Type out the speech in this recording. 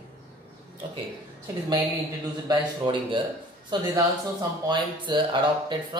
Okay, so it is mainly introduced by Schrodinger. So there is also some points adopted from.